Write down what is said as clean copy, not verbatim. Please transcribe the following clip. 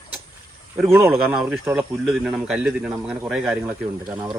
ഒരു ഗുണമുള്ളൂ. കാരണം അവർക്ക് ഇഷ്ടമുള്ള പുല്ല് തിന്നണം, കല്ല് തിന്നണം, അങ്ങനെ കുറേ കാര്യങ്ങളൊക്കെ ഉണ്ട്. കാരണം അവരുടെ